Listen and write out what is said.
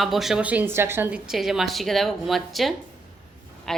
বসে বসে ইনস্ট্রাকশন দিচ্ছে, এই যে মাসিকে দেখো ঘুমাচ্ছে। আর